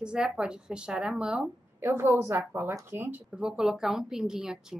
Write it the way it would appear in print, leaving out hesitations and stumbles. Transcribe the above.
Quiser, pode fechar a mão. Eu vou usar cola quente, eu vou colocar um pinguinho aqui.